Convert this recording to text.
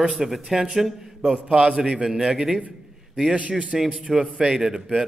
Burst of attention, both positive and negative, the issue seems to have faded a bit.